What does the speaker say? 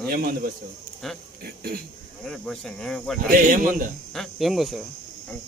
ఏమంది బస్సు? అదే ఏమందా? ఏం బస్సు?